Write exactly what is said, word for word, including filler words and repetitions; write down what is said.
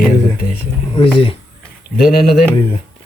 এই যে। দেন এনে দেন। এই যে।